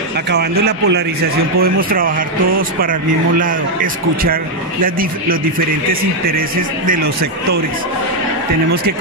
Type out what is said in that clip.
Acabando la polarización podemos trabajar todos para el mismo lado, escuchar los diferentes intereses de los sectores. Tenemos que